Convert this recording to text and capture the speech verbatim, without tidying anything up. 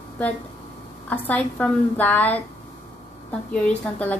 But aside from that, na-curious lang talaga.